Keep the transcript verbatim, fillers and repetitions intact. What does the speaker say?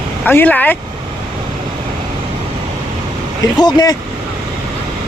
เอาหินไหล หินคุกนี่